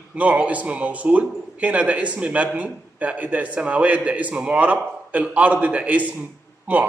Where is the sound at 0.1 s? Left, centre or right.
Right.